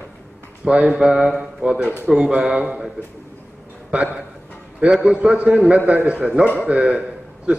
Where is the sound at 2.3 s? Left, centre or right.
Right.